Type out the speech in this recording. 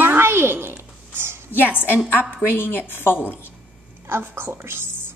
Buying it. Yes, and upgrading it fully. Of course.